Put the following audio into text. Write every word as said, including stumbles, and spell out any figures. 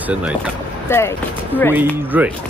生来打。对，辉瑞。